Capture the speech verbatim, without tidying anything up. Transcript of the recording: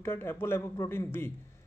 Apolipoprotein B.